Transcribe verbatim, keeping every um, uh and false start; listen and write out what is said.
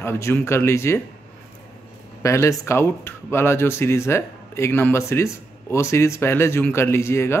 आप जूम कर लीजिए। पहले स्काउट वाला जो सीरीज़ है, एक नंबर सीरीज़, वो सीरीज़ पहले जूम कर लीजिएगा।